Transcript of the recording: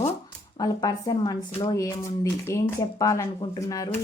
వాళ్ళ పర్సన్ మనసులో ఏముంది, ఏం చెప్పాలనుకుంటున్నారు?